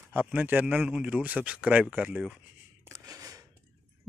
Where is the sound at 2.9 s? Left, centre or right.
Right.